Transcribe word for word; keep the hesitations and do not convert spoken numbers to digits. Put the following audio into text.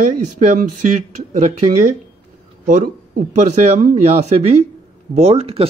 इस पे हम सीट रखेंगे और ऊपर से हम यहाँ से भी बोल्ट कस।